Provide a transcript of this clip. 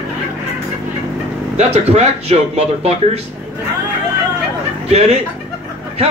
That's a crack joke, motherfuckers. Get it?